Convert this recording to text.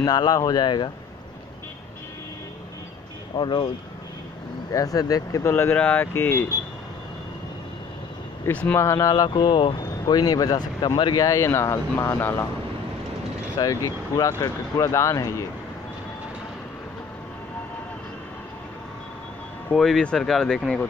नाला हो जाएगा। और ऐसे देख के तो लग रहा है कि इस महानाला को कोई नहीं बचा सकता, मर गया है ये महानाला। सर की कूड़ादान है ये, कोई भी सरकार देखने को।